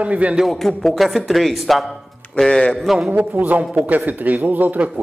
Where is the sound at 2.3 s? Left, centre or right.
Centre.